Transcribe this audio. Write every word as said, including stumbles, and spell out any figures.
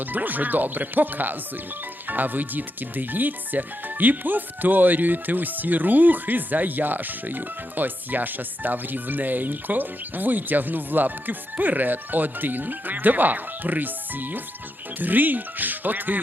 Дуже добре, показуй. А ви, дітки, дивіться і повторюйте усі рухи за Яшею. Ось Яша став рівненько, витягнув лапки вперед. Один, два, присів, три, чотири.